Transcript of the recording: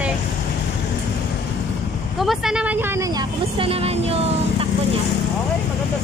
Kumusta naman yung ano niya? Kumusta naman yung takbo niya? Okay, maganda.